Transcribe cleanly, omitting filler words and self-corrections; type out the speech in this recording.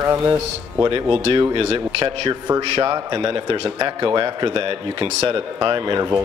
On this, what it will do is it will catch your first shot, and then if there's an echo after that, you can set a time interval.